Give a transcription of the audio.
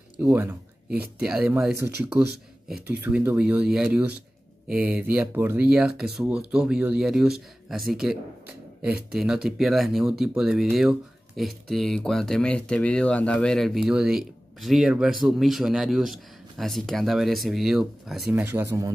Y bueno, además de eso, chicos, estoy subiendo videos diarios, día por día, que subo dos videos diarios, así que no te pierdas ningún tipo de video. Cuando termine este video, anda a ver el video de River vs Millonarios, así que anda a ver ese video, así me ayudas un montón.